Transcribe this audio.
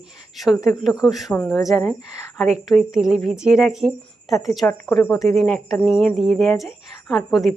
সলতেগুলো খুব সুন্দর জানেন। আর একটু এই তেলে ভিজিয়ে রাখি, তাতে চট করে প্রতিদিন একটা নিয়ে দিয়ে দেওয়া যায় আর প্রদীপ।